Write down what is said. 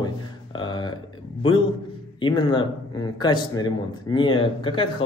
Был именно качественный ремонт, не какая-то.